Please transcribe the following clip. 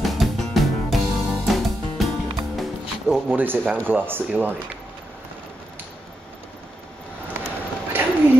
What is it about glass that you like? I don't really